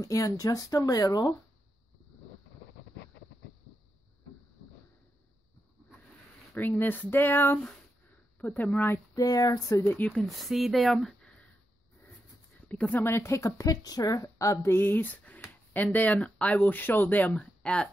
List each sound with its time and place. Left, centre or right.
0.0 s speech: left
6.5 s speech: left
9.1 s speech: left
9.8 s speech: left
10.2 s a woman's voice: centre
12.6 s speech: left
13.0 s a woman's voice: left
17.4 s speech: centre